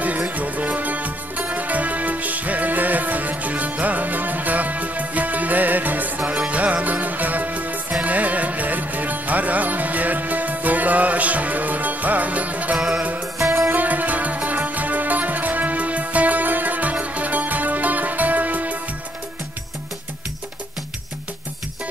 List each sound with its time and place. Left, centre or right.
0.3 s music: right
12.7 s music: centre
13.0 s music: right
13.5 s music: right
13.7 s music: right